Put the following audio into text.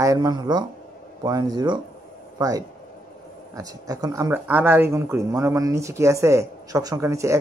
আয়ের মান হলো 0.05। আচ্ছা, এখন আমরা আর আর গুণ করি, মনে মনে নিচে কি আছে? সব সংখ্যা নিচে।